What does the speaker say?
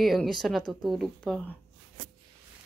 Ang isa natutulog pa.